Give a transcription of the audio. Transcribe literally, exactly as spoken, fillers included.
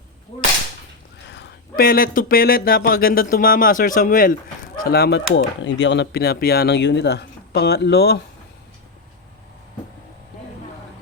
Pellet to pellet, napakagandang tumama, Sir Samuel. Salamat po. Hindi ako na pinapiya ng unit ah. Pangatlo.